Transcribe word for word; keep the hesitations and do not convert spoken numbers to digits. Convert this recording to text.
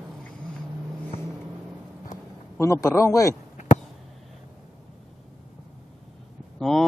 Uno perrón, güey. No.